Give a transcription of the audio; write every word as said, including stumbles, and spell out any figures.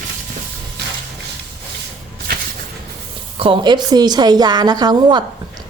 ของ FC ชัยยานะคะ งวด